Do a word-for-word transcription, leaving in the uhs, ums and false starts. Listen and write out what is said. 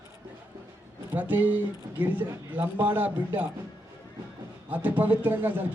ప్రతి గిరిజ లంబాడా బిడ్డ అతి పవిత్రంగా జరుపు.